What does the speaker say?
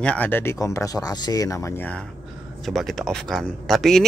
Ada di kompresor AC namanya. Coba kita off kan. Tapi ini